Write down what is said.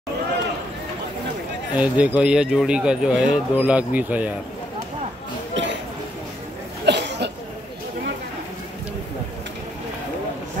ये देखो, ये जोड़ी का जो है 2,20,000।